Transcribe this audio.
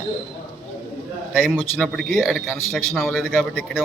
Time వచ్చినప్పటికీ అక్కడ construction అవ్వలేదు కాబట్టి ఇక్కడే.